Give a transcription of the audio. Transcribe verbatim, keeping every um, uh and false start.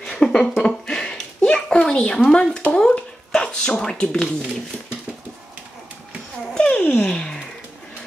You're only a month old? That's so hard to believe. There.